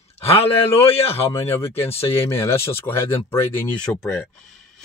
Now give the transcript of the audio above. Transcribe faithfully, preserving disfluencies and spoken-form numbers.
Hallelujah. How many of you can say amen? Let's just go ahead and pray the initial prayer.